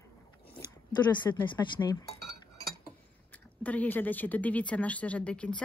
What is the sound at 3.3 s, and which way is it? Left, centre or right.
Speech, centre.